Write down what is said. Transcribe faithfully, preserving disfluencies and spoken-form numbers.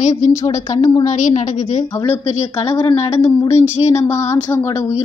வின்ஸோட கண்ணு முன்னாடியே நடக்குது. அவ்வளோ பெரிய கலவரம் நடந்து முடிஞ்சு நம்ம ஹான்சாங்கோட உயிர்.